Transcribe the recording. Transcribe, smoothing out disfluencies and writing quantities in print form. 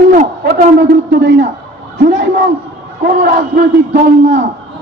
ওটা আমরা গুরুত্ব দেই না। জুলাই মঞ্চ কোন রাজনৈতিক দল না।